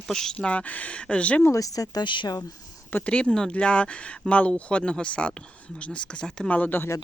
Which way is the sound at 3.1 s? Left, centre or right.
Left.